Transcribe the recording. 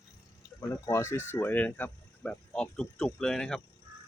มะละกอสวยๆเลยนะครับ แบบออกจุกๆเลยนะครับ